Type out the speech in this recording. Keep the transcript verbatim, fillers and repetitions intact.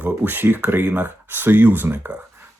В усіх країнах-союзниках.